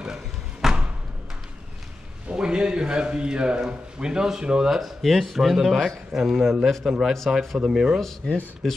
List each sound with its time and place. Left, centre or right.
0.0 s a sound: centre
2.3 s speech: right
8.2 s speech: centre